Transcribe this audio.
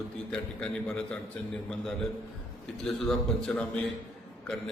होती, त्या ठिकाणी बऱ्याच अडचणी निर्माण झाल्या. तिथले सुद्धा पंचनामे करण्या.